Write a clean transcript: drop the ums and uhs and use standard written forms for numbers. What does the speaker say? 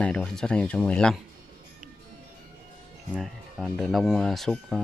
Này rồi, sản xuất 2015. Đấy, còn Denon sub.